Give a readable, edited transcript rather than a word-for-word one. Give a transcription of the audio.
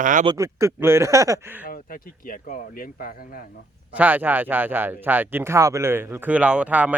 หาบึกกึกเลยนะ ถ้าขี้เกียจก็เลี้ยงปลาข้างล่างเนาะ ใช่ใช่ใช่ใช่ใช่กินข้าวไปเลย คือเราถ้าไม่